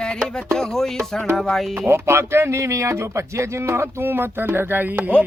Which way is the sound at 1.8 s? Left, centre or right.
Right.